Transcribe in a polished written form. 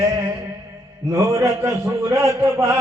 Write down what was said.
નોરત Surat.